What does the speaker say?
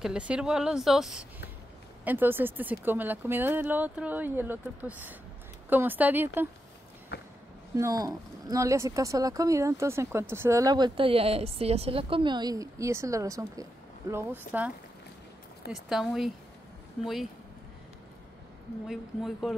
Que le sirvo a los dos. Entonces este se come la comida del otro y el otro, pues, como está a dieta, no le hace caso a la comida. Entonces en cuanto se da la vuelta ya este ya se la comió y esa es la razón que Lobo está muy, muy, muy, muy gordo.